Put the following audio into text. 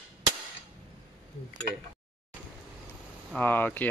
Okey. Okey.